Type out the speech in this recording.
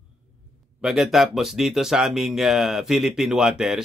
Pagkatapos dito sa aming Philippine waters,